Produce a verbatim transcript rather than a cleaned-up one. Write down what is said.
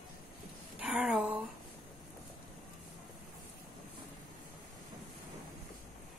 ဒါတော့။